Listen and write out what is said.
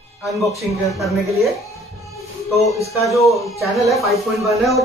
Unboxing करने के लिए। तो इसका जो चैनल है 5.1 है और।